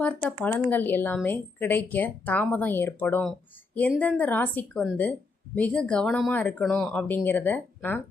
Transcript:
பார்த்த பலன்கள் எல்லாமே கிடைக்க தாமதம் ஏற்படும். எந்தெந்த ராசிக்கு மிக கவனமாக இருக்கணும் அப்படிங்கிறத நான்.